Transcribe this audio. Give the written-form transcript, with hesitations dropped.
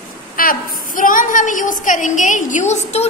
अब फ्रॉम हम यूज करेंगे यूज टू।